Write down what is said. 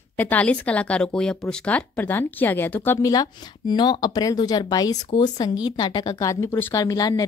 45 कलाकारों को यह पुरस्कार प्रदान किया गया। तो कब मिला? 9 अप्रैल 2022 को संगीत नाटक अकादमी पुरस्कार मिला।